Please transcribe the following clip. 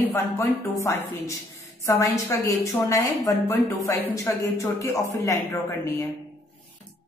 1.25 inch, 1.25 inch का gap छोड़ना है, 1.25 इंच का गैप छोड़ के और फिर लाइन ड्रॉ करनी है।